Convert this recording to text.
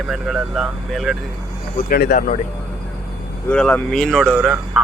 ಮ್ಯಾನ್ಗಳೆಲ್ಲ ಮೇಲ್ಗಡೆ ಕೂತ್ಕೊಂಡಿದ್ದಾರೆ ನೋಡಿ. ಇವರೆಲ್ಲ ಮೀನ್ ನೋಡೋರು.